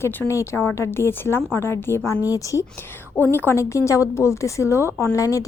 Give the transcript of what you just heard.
জন্য এটা অর্ডার দিয়েছিলাম, অর্ডার দিয়ে বানিয়েছি। অনেক অনেক দিন যাবৎ বলতেছিল অনলাইনে।